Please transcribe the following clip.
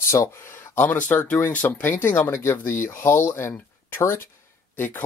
So I'm going to start doing some painting. I'm going to give the hull and turret a